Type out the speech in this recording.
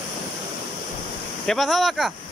¿Qué pasó, vaca?